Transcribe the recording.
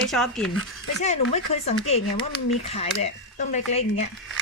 ไม่ชอบกิน ไม่ใช่หนูไม่เคยสังเกตไงว่ามันมีขายแบบต้นเล็กๆอย่างเงี้ย